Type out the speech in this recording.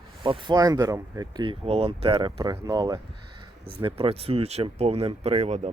Pathfinder, який волонтери пригнали з непрацюючим повним приводом.